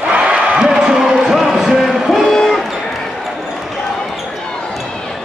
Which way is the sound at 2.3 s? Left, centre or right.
Centre.